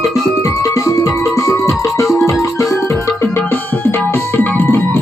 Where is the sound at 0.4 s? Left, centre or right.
Left.